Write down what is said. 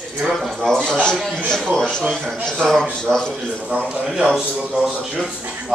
კი ბატონო, გავასაჩივრებთ. იმ შემთხვევაში თუ იქნება შესაბამისი გადაწყვეტილება გამოტანილი, აუცილებლად გავასაჩივრებთ.